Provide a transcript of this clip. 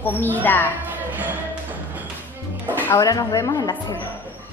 Comida. Ahora nos vemos en la cena.